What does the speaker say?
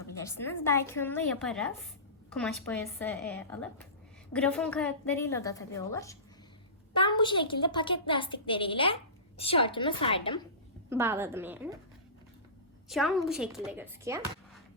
Yapabilirsiniz. Belki onu da yaparız. Kumaş boyası alıp. Grafon kağıtlarıyla da tabii olur. Ben bu şekilde paket lastikleriyle tişörtümü serdim. Bağladım yani. Şu an bu şekilde gözüküyor.